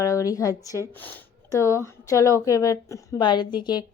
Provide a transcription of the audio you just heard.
গড়াগড়ি খাচ্ছে। তো চলো ওকে এবার বাইরের দিকে।